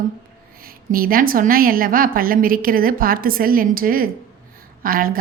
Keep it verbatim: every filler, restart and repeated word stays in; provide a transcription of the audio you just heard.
நீதான் சொன்னாய் அல்லவா, பள்ளம் இருக்கிறது, பார்த்து செல் என்று. ஆனால்.